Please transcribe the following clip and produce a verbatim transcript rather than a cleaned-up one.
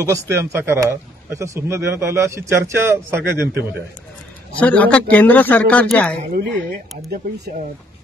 बंदोबस्त यांचा करा, अशा सूचना देण्यात आल्या, अशी चर्चा सगळ्या जनतेमध्ये आहे. सर, आता केंद्र सरकार जे आहे चालवली आहे, अद्यापही.